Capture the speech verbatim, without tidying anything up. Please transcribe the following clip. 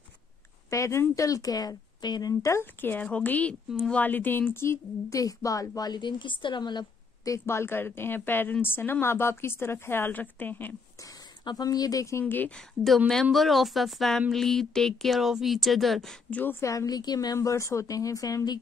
Parental care, parental care हो गई वालिदैन की देखभाल, वालिदैन किस तरह मतलब देखभाल करते हैं, पेरेंट्स है ना, माँ बाप किस तरह ख्याल रखते हैं। अब हम ये देखेंगे the member of a family take care of each other। जो फैमिली के मेंबर्स होते हैं, फैमिली।